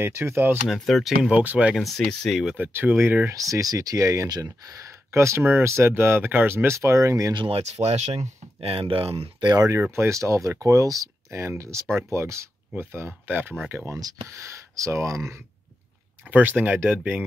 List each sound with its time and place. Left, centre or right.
0.0 s speech: right
0.7 s speech: centre
1.3 s speech: centre
1.8 s speech: centre
2.5 s speech: right
3.3 s speech: right
7.8 s speech: right
9.4 s speech: right
9.7 s speech: right
11.2 s speech: right
12.7 s speech: right
13.9 s speech: right
14.3 s speech: right
16.3 s speech: right